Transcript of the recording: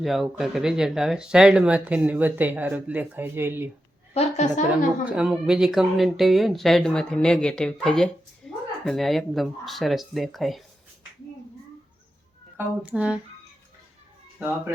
જો આવું કંઈક રિઝલ્ટ આવે, સાઈડમાંથી ને બધે સારું જ દેખાય, જોઈ લ્યો. નકર અમુક અમુક બીજી કંપનીની ટીવી હોય ને, સાઈડમાંથી નેગેટિવ થઈ જાય અને આ એકદમ સરસ દેખાય. હા. તો આપણે.